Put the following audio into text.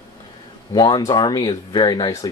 Juan's army is very nicely